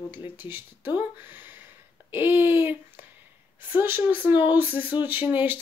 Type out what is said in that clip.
От летището. И всъщност много се случи нещо.